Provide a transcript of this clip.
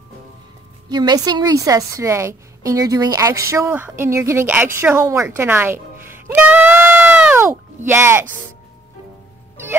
You're missing recess today, and you're doing extra, and you're getting extra homework tonight. No! Yes.